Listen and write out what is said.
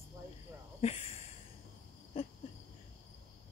Slight growl.